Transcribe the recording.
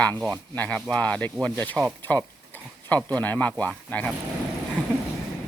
างก่อนนะครับ ว่าเด็กอ้วนจะชอบตัวไหนมากกว่านะครับ